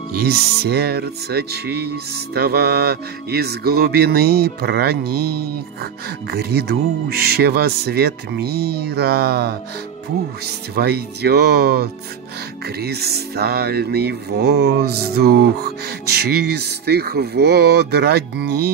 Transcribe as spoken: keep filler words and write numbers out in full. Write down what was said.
Из сердца чистого, из глубины проник грядущего свет мира, пусть войдет кристальный воздух чистых вод родник.